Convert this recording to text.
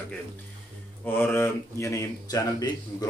सके और यानी चैनल भी ग्रो।